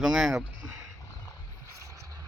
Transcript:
ตรงง่ายครับ